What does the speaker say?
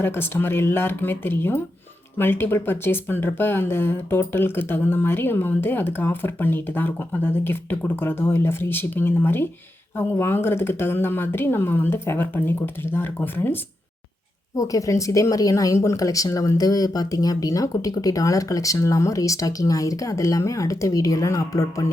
Customer எல்லாருக்குமே தெரியும். Multiple purchase பண்ணுறப்ப அந்த டோட்டலுக்கு தகுந்த மாதிரி நம்ம வந்து அதுக்கு ஆஃபர் பண்ணிட்டு தான் இருக்கோம். அதாவது கிஃப்ட்டு கொடுக்குறதோ இல்லை ஃப்ரீ ஷிப்பிங், இந்த மாதிரி அவங்க வாங்குறதுக்கு தகுந்த மாதிரி நம்ம வந்து ஃபேவர் பண்ணி கொடுத்துட்டு தான் இருக்கோம் friends. Okay friends, இதே மாதிரி ஏன்னா ஐம்பொன் கலெக்ஷனில் வந்து பார்த்தீங்க அப்படின்னா குட்டி குட்டி டாலர் கலெக்ஷன் இல்லாமல் ரீஸ்டாக்கிங் ஆகிருக்கு. அது எல்லாமே அடுத்த வீடியோவில் நான் அப்லோட் பண்ணி.